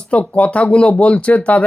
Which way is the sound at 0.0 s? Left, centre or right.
Left.